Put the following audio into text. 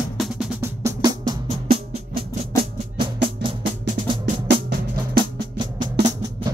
(no speech)